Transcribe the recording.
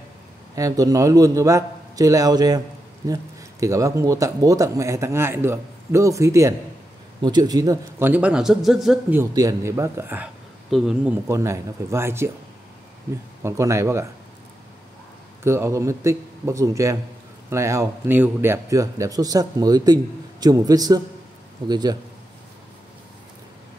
Em Tuấn nói luôn cho bác, chơi layout cho em nhé. Kể cả bác mua tặng bố tặng mẹ tặng ai cũng được, đỡ phí tiền. 1,9 triệu thôi. Còn những bác nào rất rất rất nhiều tiền thì bác tôi muốn mua một con này nó phải vài triệu nhé. Còn con này bác ạ, cơ automatic bác dùng cho em, layout new đẹp chưa, đẹp xuất sắc, mới tinh, chưa một vết xước, ok chưa?